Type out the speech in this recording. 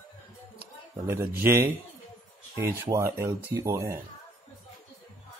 The letter J, Hylton.